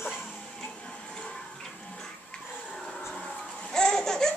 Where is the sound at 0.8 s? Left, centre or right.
Left.